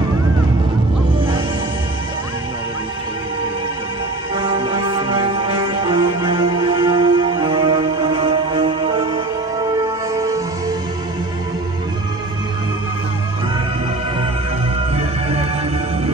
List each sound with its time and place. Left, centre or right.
4.4 s music: centre
15.0 s music: centre